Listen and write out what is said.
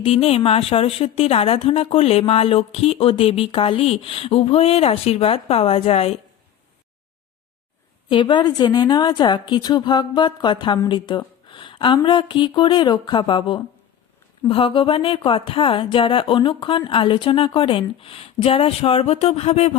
দিনে মা সরস্বতীর আরাধনা করলে মা লক্ষ্মী ও দেবী কালী উভয়ের আশীর্বাদ পাওয়া যায়। এবার জেনে নেওয়া যাক কিছু ভগবত কথামৃত। আমরা কি করে রক্ষা পাব? ভগবানের কথা যারা অনুক্ষণ আলোচনা করেন, যারা সর্বতোভাবে।